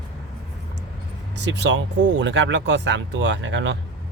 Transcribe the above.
12 คู่นะครับ แล้วก็ 3 ตัวนะครับเนาะ